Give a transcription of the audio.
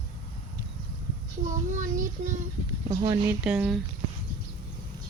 หัวห้วนนิดนึง หัวห้วนนิดนึง